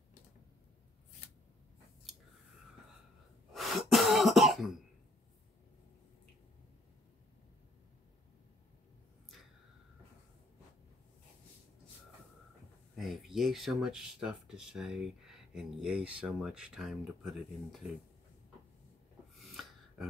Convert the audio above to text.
I have yay so much stuff to say and yay so much time to put it into.